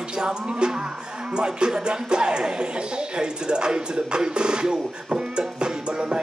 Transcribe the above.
Chấm ngoài kia là đáng kể. K to the A to the B to the U. Mất tích vì bao lâu nay.